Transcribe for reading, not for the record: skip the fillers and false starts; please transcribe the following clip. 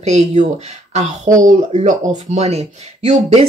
Pay you a whole lot of money. You business.